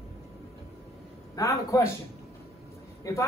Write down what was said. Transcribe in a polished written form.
Now I have a question. If I